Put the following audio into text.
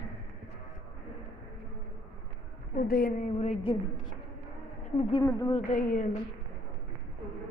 Odaya buraya girdik. Şimdi girmediğimiz odaya girelim.